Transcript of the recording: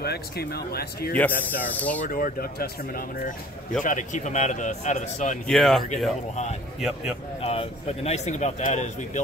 X came out last year. Yes. That's our blower door duct tester manometer. Yep. We try to keep them out of the sun here. Yeah. They're getting a little hot. Yep. But the nice thing about that is we built